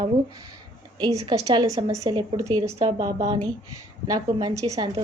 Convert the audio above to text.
ఈ కష్టాలు సమస్యలు ఎప్పుడు తీరుస్తావు బాబా అని నాకు మంచి సంతోషం.